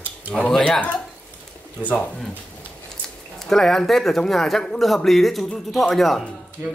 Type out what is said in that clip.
Mời mọi người nhá. Giỏi. Cái này ăn Tết ở trong nhà chắc cũng được hợp lý đấy chú Thọ nhở.